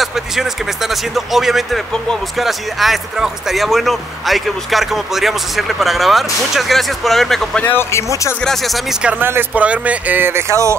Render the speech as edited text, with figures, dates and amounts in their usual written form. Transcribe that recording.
Las peticiones que me están haciendo, obviamente me pongo a buscar así de, ah, este trabajo estaría bueno, hay que buscar cómo podríamos hacerle para grabar. Muchas gracias por haberme acompañado y muchas gracias a mis carnales por haberme dejado